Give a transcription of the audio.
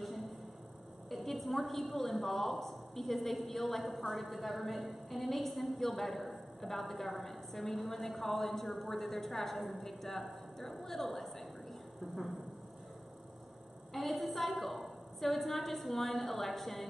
It gets more people involved because they feel like a part of the government, and it makes them feel better about the government. So maybe when they call in to report that their trash hasn't picked up, they're a little less angry. And it's a cycle. So it's not just one election.